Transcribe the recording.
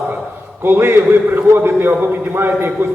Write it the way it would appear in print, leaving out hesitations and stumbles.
Коли ви приходите або піднімаєте якусь.